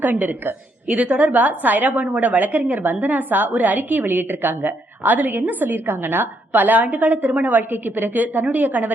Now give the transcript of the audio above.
கண்டிருக்கு. இது தொடர்பா சாய்ரா பானுவோட வழக்கறிஞர் வந்தனா சா ஒரு அறிக்கையை வெளியிட்டிருக்காங்க. அதுல என்ன சொல்லியிருக்காங்கன்னா, பல ஆண்டுகால திருமண வாழ்க்கைக்கு பிறகு தன்னுடைய கணவர்